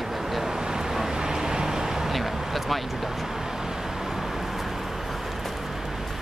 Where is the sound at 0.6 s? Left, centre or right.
Right.